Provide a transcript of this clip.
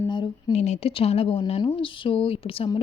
ఉన్నారు? నేనైతే చాలా బాగున్నాను. సో ఇప్పుడు సమ్మర్.